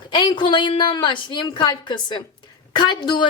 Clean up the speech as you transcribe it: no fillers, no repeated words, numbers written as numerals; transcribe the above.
En kolayından başlayayım, kalp kası. Kalp duvarı.